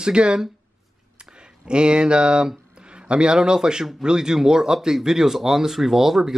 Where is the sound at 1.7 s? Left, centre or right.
Right.